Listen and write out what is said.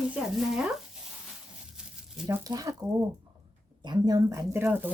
보이지 않나요? 이렇게 하고 양념 만들어도.